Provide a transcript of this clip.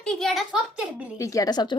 টিকিয়াটা সবচেয়ে হেভি। টিকিয়াটা সবচেয়ে।